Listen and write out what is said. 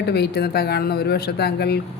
Wait ചെയ്യുന്നതായിട്ടാണ് കാണുന്നത്. ഒരുപക്ഷെ താങ്കൾ.